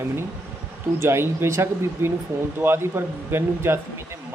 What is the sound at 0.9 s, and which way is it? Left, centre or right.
Speech, right.